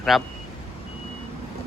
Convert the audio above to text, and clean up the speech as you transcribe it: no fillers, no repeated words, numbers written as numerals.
ครับ